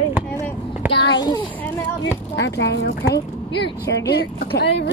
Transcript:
Guys, I'm playing, okay? Here. Ready? Okay.